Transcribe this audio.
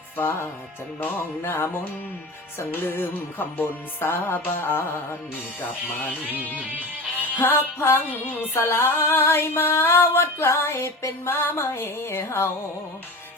ฟ้าจังน้องหน้ามนสั่งลืมคำบนสาบานกับมัน หากพังสลายมาวัดไกลเป็นมาไม่เฮา